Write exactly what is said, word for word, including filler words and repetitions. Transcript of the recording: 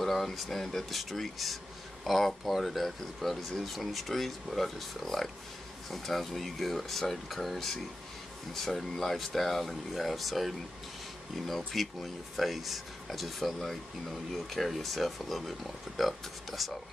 But I understand that the streets are part of that, because brothers is from the streets, but I just feel like sometimes when you get a certain currency and a certain lifestyle and you have certain, you know, people in your face, I just felt like, you know, you'll carry yourself a little bit more productive. That's all.